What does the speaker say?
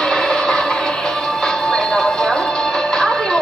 Meine Damen und Herren,